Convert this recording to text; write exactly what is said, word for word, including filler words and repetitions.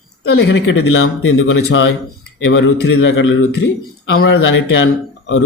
তাহলে এখানে কেটে দিলাম, তিন দুগুণে ছয়। এবার রুট থ্রি দ্বারা কাটলে রুট থ্রি। আমরা জানি ট্যান।